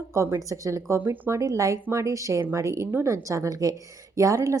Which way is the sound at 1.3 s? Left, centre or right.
Right.